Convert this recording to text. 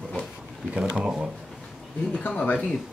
What? You cannot come out what? It come up, but I think it.